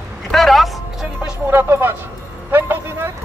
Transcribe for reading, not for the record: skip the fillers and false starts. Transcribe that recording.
I teraz chcielibyśmy uratować ten budynek.